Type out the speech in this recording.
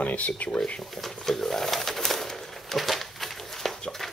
Money situation. We have to figure that out. Okay. So.